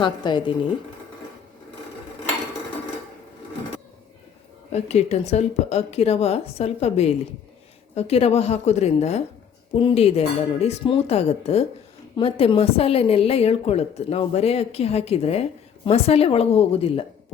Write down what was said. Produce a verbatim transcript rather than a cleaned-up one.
ಹಾಕ್ತಾಯಿದ್ದೀನಿ. ಅಕ್ಕಿ ಹಿಟ್ಟನ್ನು ಸ್ವಲ್ಪ, ಅಕ್ಕಿ ರವೆ ಸ್ವಲ್ಪ ಬೇಯಲಿ. ಅಕ್ಕಿ ರವೆ ಹಾಕೋದ್ರಿಂದ ಪುಂಡಿ ಇದೆ ಎಲ್ಲ ನೋಡಿ ಸ್ಮೂತ್ ಆಗುತ್ತೆ, ಮತ್ತು ಮಸಾಲೆನೆಲ್ಲ ಎಳ್ಕೊಳ್ಳುತ್ತೆ. ನಾವು ಬರೇ ಅಕ್ಕಿ ಹಾಕಿದರೆ ಮಸಾಲೆ ಒಳಗೆ ಹೋಗೋದಿಲ್ಲ.